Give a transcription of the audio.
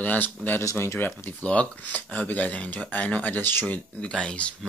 That is going to wrap up the vlog. I hope you guys enjoy. I know I just showed you guys.